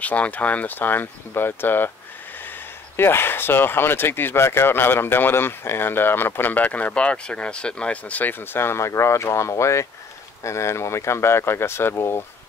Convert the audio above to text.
Long time this time, but yeah, so I'm going to take these back out now that I'm done with them, and I'm going to put them back in their box. They're going to sit nice and safe and sound in my garage while I'm away, and then when we come back, like I said, we'll